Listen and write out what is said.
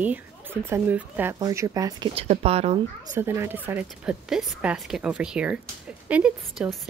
Since I moved that larger basket to the bottom, so then I decided to put this basket over here, and it's still